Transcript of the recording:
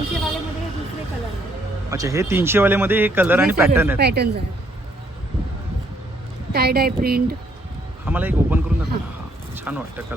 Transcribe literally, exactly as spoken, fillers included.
वालेमध्ये हे दुसरे कलर आहेत. अच्छा, हे तीनशेवालेमध्ये हे कलर आणि पॅटर्न आहेत. पॅटर्न्स आहेत, टाय डाय प्रिंट. हा, मला एक ओपन करून दाखवा ना. हा छान वाटतं.